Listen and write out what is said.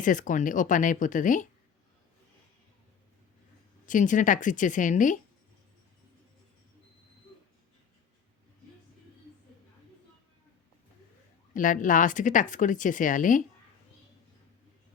వేసేసుకోండి, ఓ పని అయిపోతుంది. చిన్న చిన్న టక్స్ ఇచ్చేసేయండి. ఇలా లాస్ట్కి టక్స్ కూడా ఇచ్చేసేయాలి.